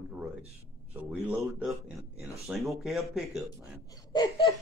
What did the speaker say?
To race. So we loaded up in a single cab pickup, man.